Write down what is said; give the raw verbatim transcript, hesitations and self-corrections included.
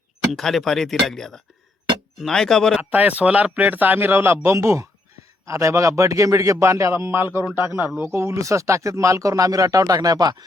खाली फार येती लागली आता नाही का बरं. आता हे सोलार प्लेटचा आम्ही रवला बंबू. आता हे बघा, बटगे बिटगे बांधले, आता माल करून टाकणार. लोक उलूसच टाकतात, माल करून आम्ही रटावून टाकणार. पा.